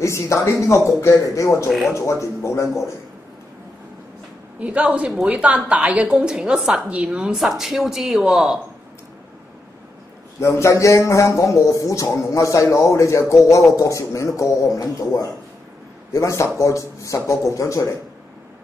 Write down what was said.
你是但呢個局嘅嚟俾我做，我做一掂冇撚過嚟。而家好似每單大嘅工程都實現唔實超支喎。梁振英香港臥虎藏龍啊，細佬，你淨係過我一個郭兆明都過我唔撚到啊！你揾10個局長出嚟。